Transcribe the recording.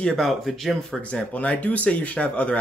About the gym, for example, and I do say you should have other